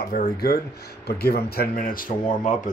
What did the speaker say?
Very good, but give them 10 minutes to warm up.